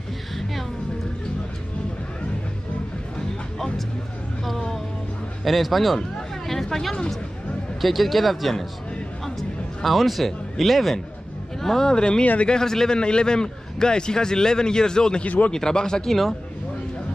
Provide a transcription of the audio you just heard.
11. En español. En español, 11. ¿Qué edad tienes? 11. Ah, 11. 11. Madre mía, the guy has 11, 11 guys, he has 11 years old and he's working. ¿Trabajas aquí, no?